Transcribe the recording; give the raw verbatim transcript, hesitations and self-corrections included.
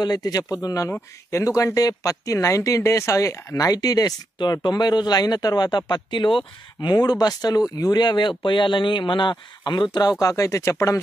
అయితే చెప్తున్నాను. ఎందుకంటే పత్తి nineteen days ninety days తొంభై రోజులు అయిన తర్వాత పత్తిలో మూడు బస్తాలు యూరియా పోయాలని మన అమృతరావు కాక అయితే చెప్పడం.